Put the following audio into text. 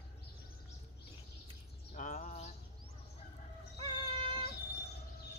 Rồi.